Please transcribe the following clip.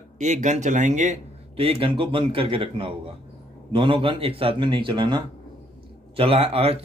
एक गन चलाएंगे तो एक गन को बंद करके रखना होगा, दोनों गन एक साथ में नहीं चलाना। अगर।